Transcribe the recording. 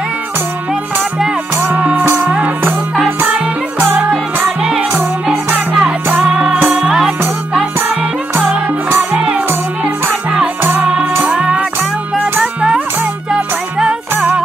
उमेर घटेछ। सुख चैन खोज्नाले उमेर घटेछ। सुख चैन खोज्नाले उमेर घटेछ। गाउँको जस्तो ऐँचो पैँचो।